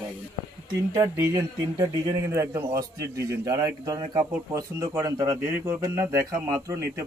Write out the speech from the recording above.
পারবেন। তিনটা ডিজাইন কিন্তু একদম অস্থির ডিজাইন। যারা এক ধরনের কাপড় পছন্দ করেন তারা দেরি করবেন না, দেখা মাত্র নিতে।